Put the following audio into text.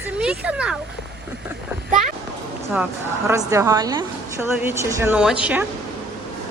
Це мій канал. Так, роздягальне, чоловіче, жіноче.